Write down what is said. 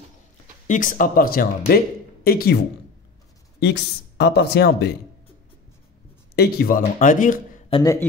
X appartient à B équivaut. X appartient à B. Équivalent à dire أن.